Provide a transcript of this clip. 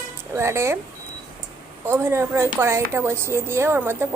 এবারে ওভেনের উপরে ওই কড়াইটা বসিয়ে দিয়ে ওর মধ্যে।